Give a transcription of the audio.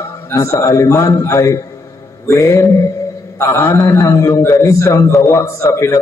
Na sa Aleman ay Wien, tahanan ng longganisang gawa sa.